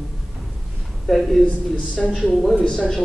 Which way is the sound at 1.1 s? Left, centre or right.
Centre.